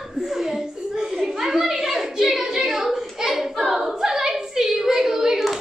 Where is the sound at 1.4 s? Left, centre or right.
Centre.